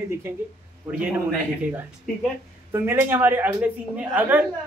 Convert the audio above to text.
दिखेंगे और ये नमूना दिखेगा, ठीक है। तो मिलेंगे हमारे अगले सीन में। अगर।